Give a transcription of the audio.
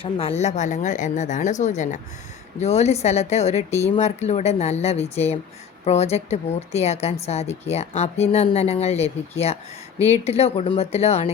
നല്ല ഫലങ്ങൾ എന്നതാണ് സൂചന. ജോലി സ്ഥലത്തെ ഒരു ടീം വർക്കിലൂടെ നല്ല വിജയം, പ്രോജക്റ്റ് പൂർത്തിയാക്കാൻ സാധിക്കുക, അഭിനന്ദനങ്ങൾ ലഭിക്കുക. വീട്ടിലോ കുടുംബത്തിലോ.